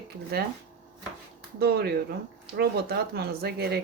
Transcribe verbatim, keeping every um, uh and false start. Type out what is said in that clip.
Şekilde doğruyorum. Robota atmanıza gerek.